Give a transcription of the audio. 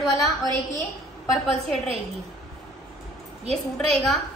वाला और एक ये पर्पल शेड रहेगी। ये सूट रहेगा।